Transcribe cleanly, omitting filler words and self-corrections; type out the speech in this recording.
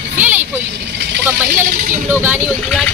Fail అయిపోయింది. ఒక మహిళల విషయంలో కానీ ఇలాంటి.